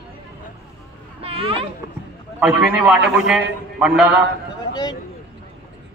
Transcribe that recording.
Ashwini Wadbhuse, Bhandara.